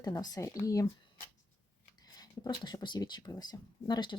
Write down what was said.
На все і просто щоб усі відчепилися. Нарешті.